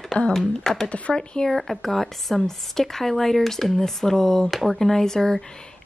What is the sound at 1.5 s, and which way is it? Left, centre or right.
Speech, centre.